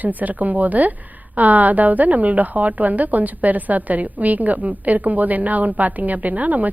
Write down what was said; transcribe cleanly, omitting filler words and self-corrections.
இருக்கும்போது அதாவது நம்மளோட ஹார்ட் வந்து கொஞ்சம் பெருசாக தெரியும். வீங்க இருக்கும்போது என்ன ஆகும்னு பார்த்தீங்க அப்படின்னா நம்ம